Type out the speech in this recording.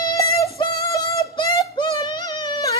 صرفكم.